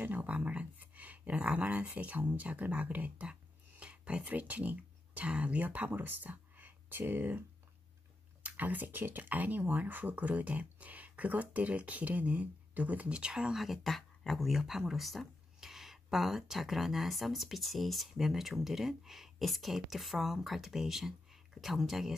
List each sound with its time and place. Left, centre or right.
0.0 s speech: right
13.6 s speech: centre